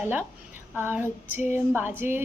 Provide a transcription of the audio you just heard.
আর হচ্ছে বাজে।